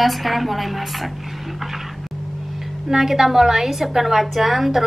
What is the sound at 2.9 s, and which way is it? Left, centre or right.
A woman's voice, centre.